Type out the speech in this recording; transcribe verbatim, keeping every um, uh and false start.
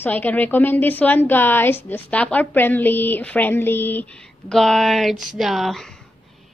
So I can recommend this one, guys. The staff are friendly, friendly guards, the.